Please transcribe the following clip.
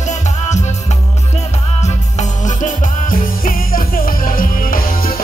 Se va, no se va, no se va, quédate otra vez.